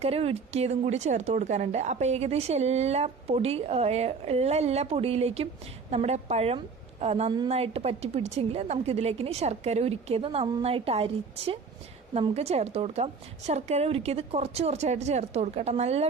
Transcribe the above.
ഉരുക്കിയതും കൂടി ചേർത്ത് കൊടുക്കാറുണ്ട്. അപ്പോൾ ഏകദേശം എല്ലാ പൊടി ഉള്ള എല്ലാ പൊടിയിലേക്കും നമ്മുടെ പഴം നന്നായിട്ട് പറ്റി പിടിച്ചെങ്കിൽ നമുക്കിതിലേക്ക് ഇനി ശർക്കര ഉരുക്കിയത് നന്നായിട്ട് അരിച്ച് നമുക്ക് ചേർത്ത് കൊടുക്കാം. ശർക്കര ഉരുക്കിയത് കുറച്ച് കുറച്ചായിട്ട് ചേർത്ത് കൊടുക്കാം കേട്ടോ. നല്ല